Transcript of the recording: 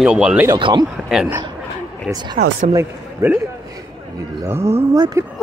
You know, Walado come and at his house, I'm like, really? You love white people?